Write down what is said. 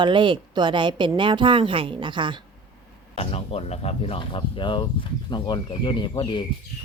เลขตัวใดเป็นแนวทางให้นะคะ น้องอ้นแล้วครับ พี่น้องครับเดี๋ยวน้องอ้นกับโยนี่พอดี